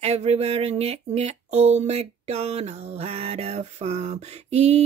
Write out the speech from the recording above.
Everywhere, nge, nge. Old MacDonald had a farm.